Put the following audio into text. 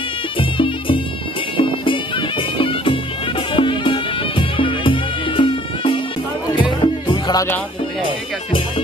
तू भी खड़ा हो जा।